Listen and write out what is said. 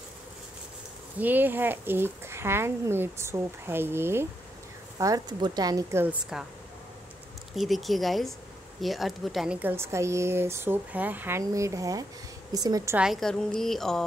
ये है एक हैंडमेड सोप है, ये अर्थ बोटैनिकल्स का। ये देखिए गाइज, ये अर्थ बोटैनिकल्स का ये सोप है, हैंडमेड है। इसे मैं ट्राई करूँगी।